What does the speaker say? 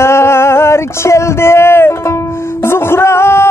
Keldi Zuhra.